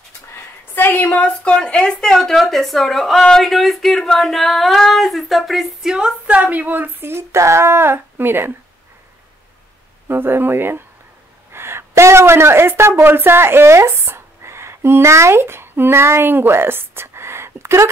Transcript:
Seguimos con este otro tesoro. Ay, no, es que hermanas, está preciosa mi bolsita. Miren. No se ve muy bien. Pero bueno, esta bolsa es Night Nine West. Creo que